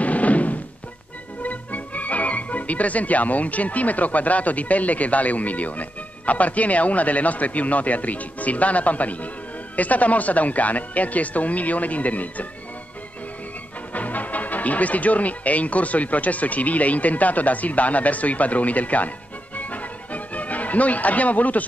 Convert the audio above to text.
Vi presentiamo un centimetro quadrato di pelle che vale 1 milione. Appartiene a una delle nostre più note attrici, Silvana Pampanini. È stata morsa da un cane e ha chiesto 1 milione di indennizzo. In questi giorni è in corso il processo civile intentato da Silvana verso i padroni del cane. Noi abbiamo voluto